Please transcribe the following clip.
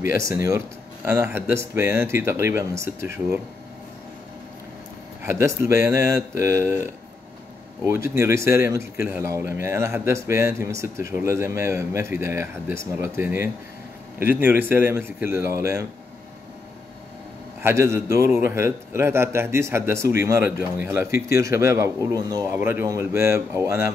بأسنيورت. أنا حدثت بياناتي تقريبا من 6 شهور، حدثت البيانات وجتني رسالة مثل كل هالعالم. يعني أنا حدثت بياناتي من 6 شهور، لازم ما في داعي أحدث مرة تانية. اجتني رسالة مثل كل العالم، حجزت الدور ورحت على التحديث، حدثوا لي ما رجعوني. هلا في كتير شباب عم بيقولوا انه عم رجعوا من الباب، أو أنا.